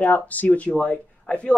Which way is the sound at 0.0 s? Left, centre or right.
Left.